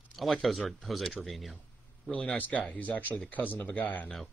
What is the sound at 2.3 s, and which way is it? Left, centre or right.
Speech, left.